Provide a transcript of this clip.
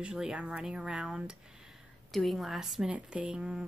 Usually I'm running around doing last minute things.